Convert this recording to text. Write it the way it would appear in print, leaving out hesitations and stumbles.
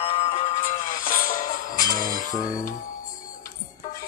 You know what I'm saying?